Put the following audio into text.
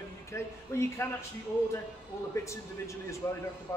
where you can actually order all the bits individually as well. You don't have to buy